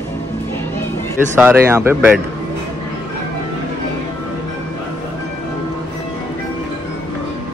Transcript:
ये सारे यहाँ पे बेड।